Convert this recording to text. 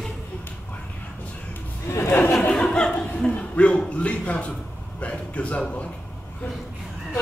I can too. We all leap out of bed, gazelle-like.